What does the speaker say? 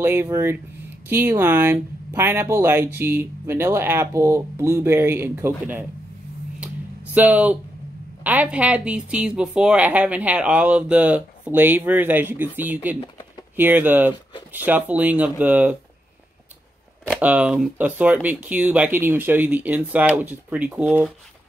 Flavored key lime, pineapple lychee, vanilla apple, blueberry, and coconut. So I've had these teas before. I haven't had all of the flavors. As you can see, you can hear the shuffling of the assortment cube. I can even show you the inside, which is pretty cool.